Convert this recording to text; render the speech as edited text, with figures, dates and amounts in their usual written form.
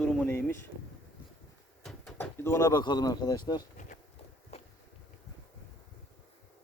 Durumu neymiş? Bir de ona bakalım arkadaşlar.